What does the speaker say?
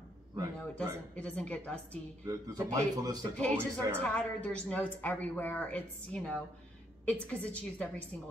Right, you know, it doesn't get dusty. There's a mindfulness that's The pages are tattered. There's notes everywhere. It's, you know, it's because it's used every single